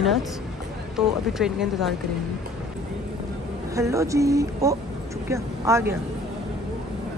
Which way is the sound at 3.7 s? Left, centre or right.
Centre.